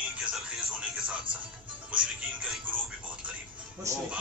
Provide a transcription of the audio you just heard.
के ज़रख़ेज़ होने के साथ साथ मुशरिकीन का एक ग्रोह भी बहुत करीब।